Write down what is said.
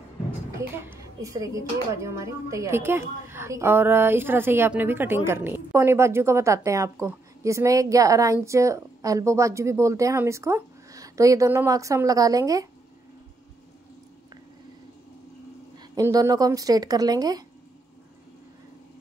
ठीक है। इस तरीके की बाजू हमारी तैयार, ठीक है। और इस तरह से ये आपने भी कटिंग करनी है। पौनी बाजू का बताते हैं आपको, जिसमें 11 इंच एल्बो बाजू भी बोलते हैं हम इसको। तो ये दोनों मार्क्स हम लगा लेंगे, इन दोनों को हम स्ट्रेट कर लेंगे।